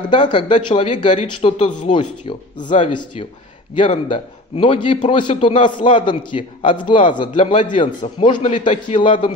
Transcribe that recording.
Тогда, когда человек горит что-то злостью, завистью. Геронда. Многие просят у нас ладанки от сглаза для младенцев. Можно ли такие ладанки?